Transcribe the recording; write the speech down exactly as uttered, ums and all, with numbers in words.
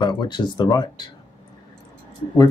But which is the right